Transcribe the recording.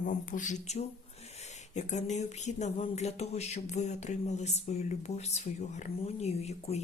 Вам по життю, яка необхідна вам для того, щоб ви отримали свою любов, свою гармонію, яку